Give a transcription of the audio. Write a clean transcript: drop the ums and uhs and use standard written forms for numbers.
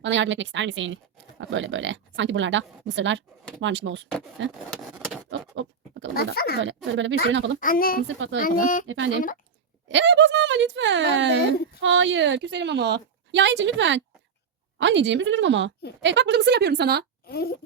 Bana yardım etmek ister misin? Bak böyle böyle. Sanki buralarda mısırlar varmış gibi olsun. Heh. Hop hop. Bakalım burada. Baksana. Böyle böyle böyle bir sürü ne yapalım? Anne. Mısır patlağı yapalım. Anne. Efendim. Anne bak. Bozma ama lütfen. Hayır, küserim ama. Ya Elçin lütfen. Anneciğim üzülürüm ama. Evet bak burada mısır yapıyorum sana.